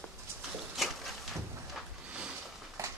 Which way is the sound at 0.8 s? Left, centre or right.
Centre.